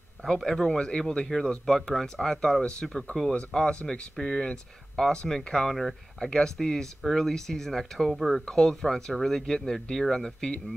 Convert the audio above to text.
I hope everyone was able to hear those buck grunts. I thought it was super cool. It was an awesome experience, awesome encounter. I guess these early season October cold fronts are really getting their deer on the feet and